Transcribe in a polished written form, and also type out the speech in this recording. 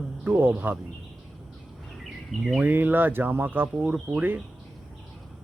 বড্ড অভাবী, ময়লা জামা কাপড় পরে।